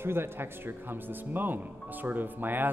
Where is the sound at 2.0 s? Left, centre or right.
Right.